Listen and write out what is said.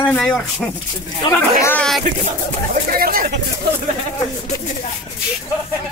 मैं और।